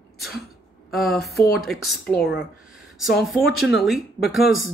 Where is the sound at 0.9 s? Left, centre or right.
Centre.